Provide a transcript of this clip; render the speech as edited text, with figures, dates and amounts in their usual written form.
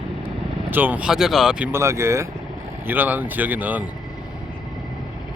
좀 화재가 빈번하게 일어나는 지역에는.